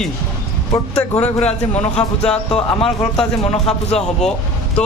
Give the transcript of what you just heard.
প্ৰত্যেক ঘৰে ঘৰে আজি মনসা পূজা। তো আমাৰ ঘৰতো আজি মনসা পূজা হ'ব। তো।